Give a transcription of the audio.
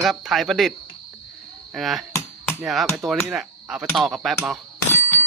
ครับไทยประดิษฐ์ ยังไงเนี่ยครับไอตัวนี้เนี่ยเอาไปต่อกับแป๊บเอา